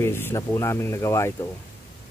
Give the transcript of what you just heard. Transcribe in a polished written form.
Beses na po namin nagawa ito.